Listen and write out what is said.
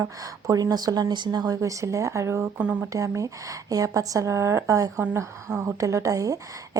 ভৰি নচলাৰ নিচিনা হৈ গৈছিলে আৰু কোনোমতে আমি এয়া পাঠশালাৰ এখন হোটেলত আহি।